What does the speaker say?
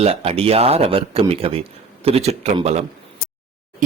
அடியார் அவர்க்கு மிகவே. திருச்சிற்றம்பலம்.